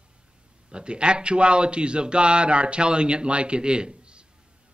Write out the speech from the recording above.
But the actualities of God are telling it like it is.